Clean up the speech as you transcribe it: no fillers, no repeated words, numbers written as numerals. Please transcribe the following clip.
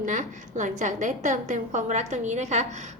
นะ หลังจากได้เติมเต็มความรักตรงนี้นะคะ